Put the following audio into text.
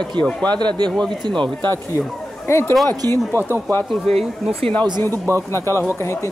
Aqui, ó, quadra D, rua 29, tá aqui, ó. Entrou aqui no portão 4, veio no finalzinho do banco, naquela rua que a gente